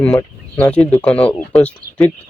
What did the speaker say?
मटणाची दुकानं उपस्थित.